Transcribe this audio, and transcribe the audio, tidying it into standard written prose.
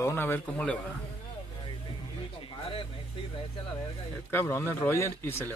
A ver cómo le va. El cabrón del Roger y se le